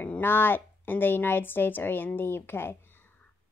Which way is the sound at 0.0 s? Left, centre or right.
Left.